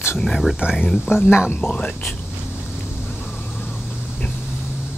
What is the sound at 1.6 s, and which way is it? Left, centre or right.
Speech, left.